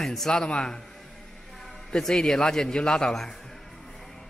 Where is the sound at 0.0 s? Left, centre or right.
Centre.